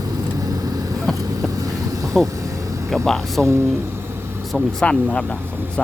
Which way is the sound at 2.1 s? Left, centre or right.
Centre.